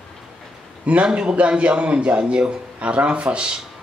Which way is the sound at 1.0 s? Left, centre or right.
Right.